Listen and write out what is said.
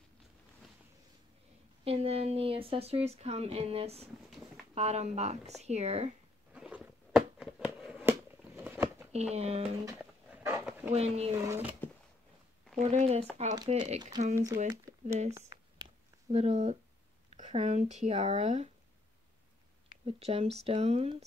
And then the accessories come in this bottom box here. And when you order this outfit, it comes with this little crown tiara with gemstones.